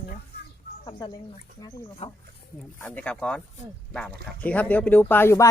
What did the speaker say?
ขับซาเล้งมาน้าก็อยู่กับเขา อันจะกลับก่อนบ้าบอกกลับ โอเคครับเดี๋ยวไปดูปลาอยู่บ้าน